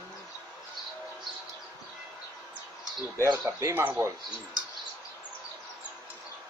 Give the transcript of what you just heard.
O fio dela tá bem margosinho.